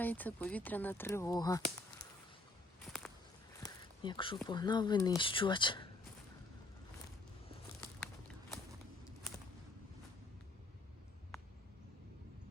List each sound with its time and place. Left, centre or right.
0.0 s speech: centre
2.8 s walk: centre
3.6 s a sound: centre
4.4 s speech: centre